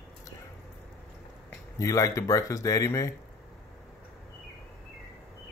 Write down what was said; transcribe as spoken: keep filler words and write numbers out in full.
You like the breakfast Daddy made?